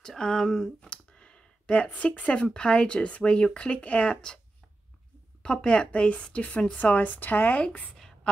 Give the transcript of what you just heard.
About 6-7 pages where you click out, pop out these different size tags.